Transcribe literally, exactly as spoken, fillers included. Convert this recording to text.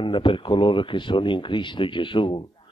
Per coloro che sono in Cristo Gesù.